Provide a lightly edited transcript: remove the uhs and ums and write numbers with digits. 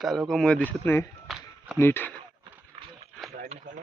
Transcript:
कालोखामुळे दिसत नाही नीट.